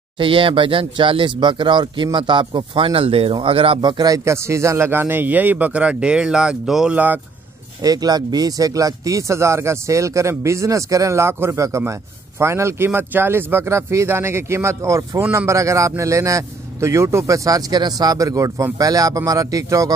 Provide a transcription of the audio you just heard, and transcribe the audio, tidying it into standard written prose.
ये है भाईजान 40 बकरा और कीमत आपको फाइनल दे रहा हूँ। अगर आप बकरा ईद का सीज़न लगाने, यही बकरा 1.5 लाख, 2 लाख, 1,20,000, 1,30,000 का सेल करें, बिजनेस करें, लाखों रुपया कमाएं। फाइनल कीमत 40 बकरा फी दाने की कीमत। और फ़ोन नंबर अगर आपने लेना है तो यूट्यूब पे सर्च करें साबिर गोट फार्म। पहले आप हमारा टिकटॉक।